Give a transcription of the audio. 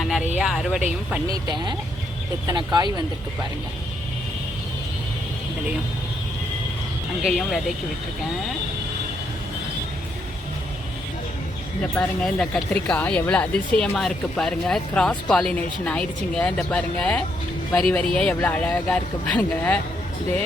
நிறைய அறுவடையும் பண்ணிட்டேன். எத்தனை காய் வந்திருக்கு பாருங்க. இதுலேயும் அங்கேயும் விதைக்கி விட்டுருக்கேன். இந்த பாருங்க, இந்த கத்திரிக்காய் எவ்வளோ அதிசயமாக இருக்குது பாருங்க. கிராஸ் பாலினேஷன் ஆயிடுச்சுங்க. இந்த பாருங்க, வரி வரியாக எவ்வளோ அழகாக இருக்குது பாருங்க. இது.